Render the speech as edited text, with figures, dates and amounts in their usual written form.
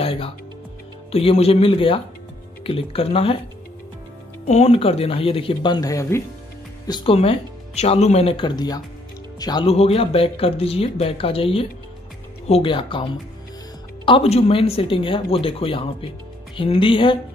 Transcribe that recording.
जाएगा। तो ये मुझे मिल गया, क्लिक करना है, ऑन कर देना है। ये देखिए बंद है अभी, इसको मैं चालू मैंने कर दिया, चालू हो गया। बैक कर दीजिए, बैक आ जाइए, हो गया काम। अब जो मेन सेटिंग है वो देखो, यहाँ पे हिंदी है।